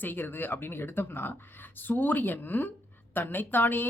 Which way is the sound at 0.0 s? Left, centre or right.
Left.